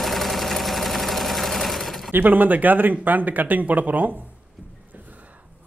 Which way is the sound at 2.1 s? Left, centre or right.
Right.